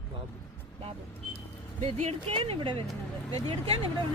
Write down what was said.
ബാബു. ബദിയെടുക്കാൻ ഇവിടെ വരുന്നത്. ബദിയെടുക്കാൻ ഇവിടെ.